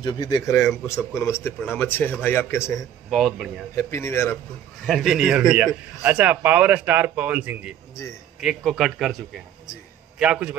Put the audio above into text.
जो भी देख रहे हैं हमको सबको नमस्ते, प्रणाम। अच्छे हैं भाई, आप कैसे हैं? बहुत बढ़िया। Happy new year आपको। Happy new year भैया। अच्छा, power star Pawan Singh ji cake को कट कर चुके हैं जी, क्या कुछ?